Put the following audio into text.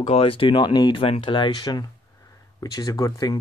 Guys do not need ventilation, which is a good thing.